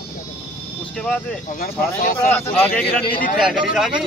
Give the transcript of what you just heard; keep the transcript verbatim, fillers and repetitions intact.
उसके बाद छात्रों का आगे की रणनीति तय करी जाएगी।